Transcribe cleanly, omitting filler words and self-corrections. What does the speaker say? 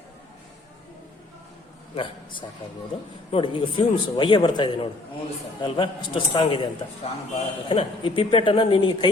ಸಾಕಾಗ್ಬೋದು ನೋಡಿ. ಈಗ ಫ್ಯೂಮ್ಸ್ ಹೊಗೆ ಬರ್ತಾ ಇದೆ ನೋಡಿ. ಹ್ಞೂ ಸರ್. ಅಲ್ವಾ? ಅಷ್ಟು ಸ್ಟ್ರಾಂಗ್ ಇದೆ ಅಂತ. ಸ್ಟ್ರಾಂಗ್ ಭಾಳ. ಓಕೆನಾ? ಈ ಪಿಪ್ಪೆಟನ್ನು ನಿನಗೆ ಕೈ.